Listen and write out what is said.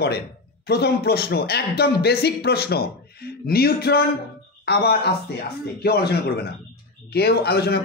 করেন। প্রথম প্রশ্ন, একদম বেসিক প্রশ্ন, নিউট্রন, আবার আস্তে আস্তে, কেউ আলোচনা করবে না, কেউ আলোচনা।